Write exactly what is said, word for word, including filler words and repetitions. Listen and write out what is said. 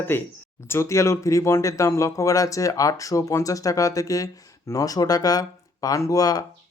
জ্যোতি আলুর ফ্রি বন্ডের দাম লক্ষ্য করা যাচ্ছে আটশো পঞ্চাশ টাকা থেকে নশো টাকা। পান্ডুয়া।